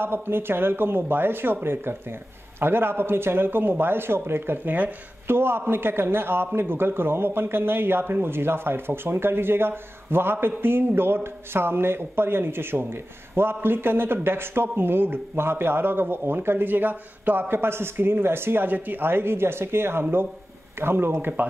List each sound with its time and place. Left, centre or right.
0.0 s a man's voice: right